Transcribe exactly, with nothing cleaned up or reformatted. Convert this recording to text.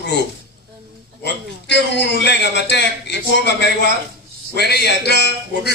Waketo wunu lega matek i kwo ma megwa wek i ada wabi.